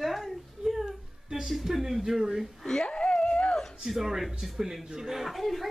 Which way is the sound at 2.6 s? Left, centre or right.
Left.